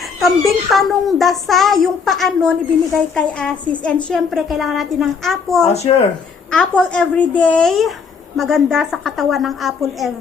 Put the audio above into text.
Kambing panong dasa, yung paa nun, ibinigay kay Asis. And syempre, kailangan natin ng apple. Asher. Apple every day. Maganda sa katawan ng apple every.